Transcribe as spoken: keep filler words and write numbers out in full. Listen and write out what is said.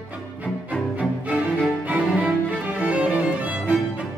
(no speech)